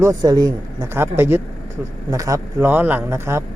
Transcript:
ลวดสลิงนะครับ ไปยึด นะครับล้อหลังนะครับ